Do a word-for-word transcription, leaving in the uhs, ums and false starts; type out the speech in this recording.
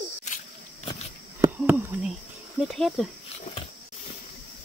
Ô, này nứt hết rồi.